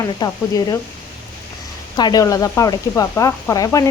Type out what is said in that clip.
കേട്ടോ പുതിയൊരു കടയുള്ളത്. അപ്പോൾ അവിടേക്ക് പോകാം. അപ്പോൾ കുറേ പണി.